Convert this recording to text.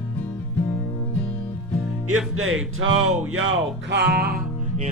If they tow your car.